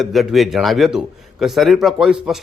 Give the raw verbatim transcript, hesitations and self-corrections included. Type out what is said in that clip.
ગઢવીએ જણાવ્યું હતું કે શરીર પર કોઈ સ્પષ્ટ.